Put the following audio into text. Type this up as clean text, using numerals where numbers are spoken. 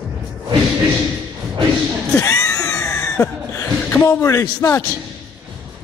Come on, Willie, snatch.